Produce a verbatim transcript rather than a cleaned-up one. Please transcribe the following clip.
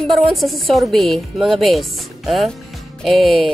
Number one sa survey, mga bes, ah, eh,